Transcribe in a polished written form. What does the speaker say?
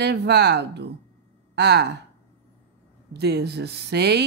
Elevado a 16.